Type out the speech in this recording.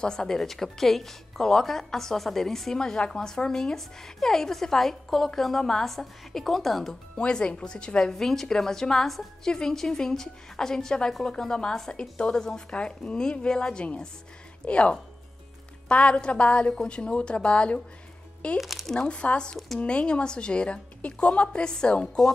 Sua assadeira de cupcake, coloca a sua assadeira em cima já com as forminhas e aí você vai colocando a massa e contando. Um exemplo, se tiver 20 gramas de massa, de 20 em 20, a gente já vai colocando a massa e todas vão ficar niveladinhas. E ó, para o trabalho, continuo o trabalho e não faço nenhuma sujeira. E como a pressão com a